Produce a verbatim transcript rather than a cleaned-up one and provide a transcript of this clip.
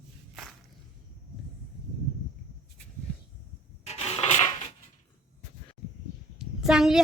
चांगली.